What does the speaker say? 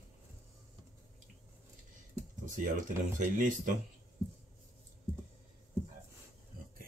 Entonces ya lo tenemos ahí listo. Okay.